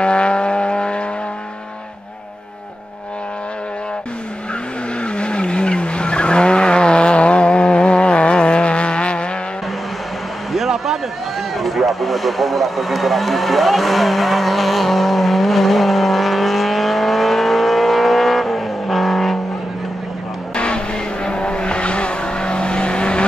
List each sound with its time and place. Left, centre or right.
0.0 s vehicle: left
5.0 s vehicle: left
10.5 s a sound: centre
11.5 s vehicle: centre
20.5 s vehicle: left